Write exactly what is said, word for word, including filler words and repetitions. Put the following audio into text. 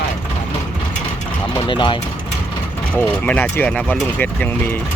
สามหมื่นน้อยๆโอ้ไม่น่าเชื่อนะว่าลุงเพชรยังมี